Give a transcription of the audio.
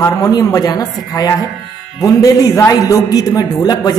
Harmonium बजाना सिखाया है। बुंदेली राई लोकगीत में ढोलक बजा।